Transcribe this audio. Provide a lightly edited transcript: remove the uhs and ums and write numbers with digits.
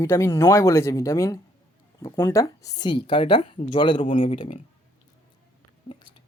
Vitamin নয় বলেছে, vitamin কোনটা? সি, কারণ এটা জলে দ্রবণীয় ভিটামিন। নেক্সট।